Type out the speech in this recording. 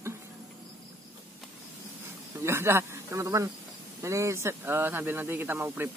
Ya udah teman-teman, ini sambil nanti kita mau prepare.